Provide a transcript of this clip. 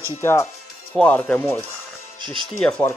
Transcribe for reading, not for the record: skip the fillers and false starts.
Citea foarte mult și știe foarte.